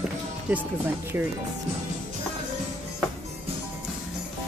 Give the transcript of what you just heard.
Just because I'm curious.